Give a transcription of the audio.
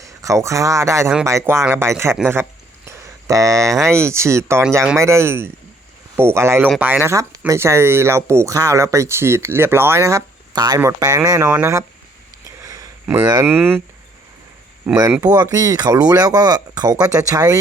เขาฆ่าได้ทั้งใบกว้างและใบแคบนะครับ แต่ให้ฉีดตอนยังไม่ได้ ปลูกอะไรลงไปนะครับ ไม่ใช่เราปลูกข้าวแล้วไปฉีดเรียบร้อยนะครับ ตายหมดแปลงแน่นอนนะครับ เหมือนพวกที่เขารู้แล้วก็เขาก็จะใช้